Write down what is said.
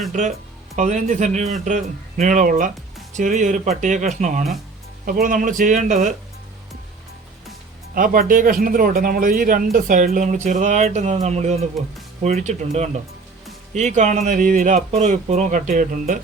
15 centimetre നീളമുള്ള ചെറിയൊരു പട്ടിക കഷ്ണമാണ്. അപ്പോൾ നമ്മൾ ചെയ്യേണ്ടത്, ആ പട്ടിക കഷ്ണത്തിലോട്ട് നമ്മൾ ഈ രണ്ട് സൈഡിൽ നമ്മൾ ചെറുതായിട്ട് നമ്മളിതൊന്ന് പൊഴിച്ചിട്ടുണ്ട്. കണ്ടോ, ഈ കാണുന്ന രീതിയിൽ അപ്പുറവും ഇപ്പുറവും കട്ട് ചെയ്തിട്ടുണ്ട്.